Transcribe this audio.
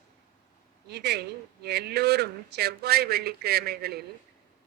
இதை எல்லோரும் செவ்வாய் வெள்ளிக்கிழமைகளில்.